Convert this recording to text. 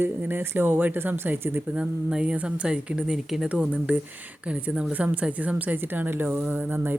ഇങ്ങനെ സ്ലോ ആയിട്ട് സംസാരിച്ചത്. ഇപ്പം നന്നായി ഞാൻ സംസാരിക്കുന്നുണ്ടെന്ന് എനിക്ക് തന്നെ തോന്നുന്നുണ്ട്. കാരണം വെച്ചാൽ നമ്മൾ സംസാരിച്ച് സംസാരിച്ചിട്ടാണല്ലോ നന്നായി.